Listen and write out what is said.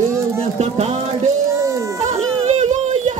Deus nesta tarde. Aleluia.